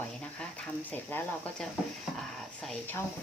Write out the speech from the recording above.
อยนะคะทำเสร็จแล้วเราก็จะ ใส่ช่อง